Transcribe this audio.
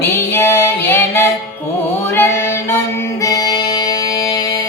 எனக் கூறல் நொந்து.